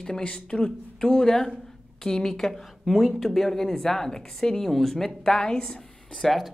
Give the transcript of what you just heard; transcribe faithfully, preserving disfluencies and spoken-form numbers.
Tem uma estrutura química muito bem organizada, que seriam os metais, certo?